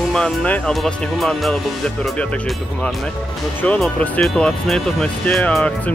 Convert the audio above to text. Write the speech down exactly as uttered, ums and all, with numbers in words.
Humánne, alebo vlastne humánne, lebo ľudia to robia, takže je to humánne. No čo, no proste je to lacné, je to v meste a chcem.